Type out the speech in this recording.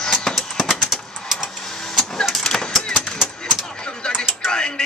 The Martians are destroying the